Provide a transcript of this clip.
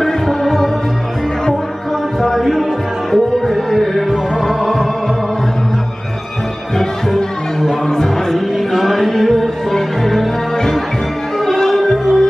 たバカだよ俺は。遅くはないない遅くない。